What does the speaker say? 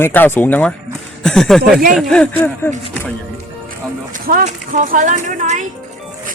ไม่ก้าวสูงจังวะ ตัวใหญ่ไง ลองดู ขอลองดูหน่อย